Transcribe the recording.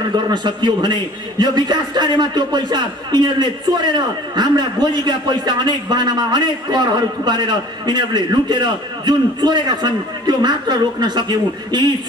गर्न सकियो भने यो विकास कार्यमा त्यो पैसा यिनीहरूले चोरेर हाम्रा गोजीका पैसा अनेक बानामा अनेक करहरू थुपारेर यिनीहरूले लुटेर जुन चोरेका छन् त्यो मात्र रोक्न सक्यौँ। यी।